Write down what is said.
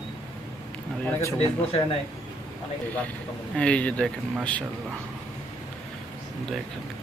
আর এই হচ্ছে ওড়না। এই যে দেখেন মাশাআল্লাহ, দেখেন।